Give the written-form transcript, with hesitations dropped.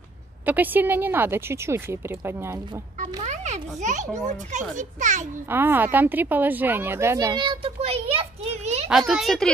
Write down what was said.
Только сильно не надо, чуть-чуть ей приподнять бы. А мама вже ручка літає. А, там три положения, да-да. Я такое есть и видела. А тут смотри,